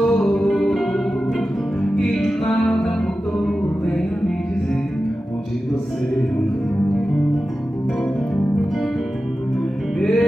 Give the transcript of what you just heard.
E nada mudou, venha me dizer onde você andou.